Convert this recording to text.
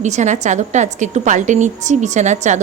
বিছানার চাদরটা আজকে একটু পাল্টে নিচ্ছি। বিছানার চাদর।